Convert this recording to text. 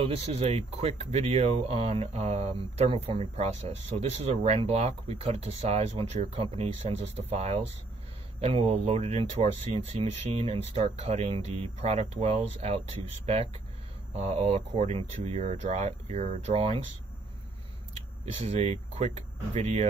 So this is a quick video on thermoforming process. So this is a RenBlock. We cut it to size once your company sends us the files. Then we'll load it into our CNC machine and start cutting the product wells out to spec, all according to your drawings. This is a quick video.